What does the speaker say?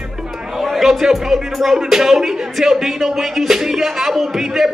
Go tell Cody to roll to Jody. Tell Dina when you see her, I will beat that.